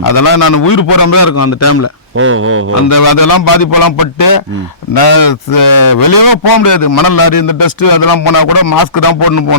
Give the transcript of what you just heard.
அதெல்லாம் நான் உயிர் போகிற மாதிரி இருக்கும் அந்த டைமில். ஓ ஓ ஓ. அந்த அதெல்லாம் பாதிப்பெல்லாம் பட்டு நான் வெளியவே போக முடியாது. மணல் லாரி இந்த டஸ்ட்டு அதெல்லாம் போனால் கூட மாஸ்க் தான் போடணும்.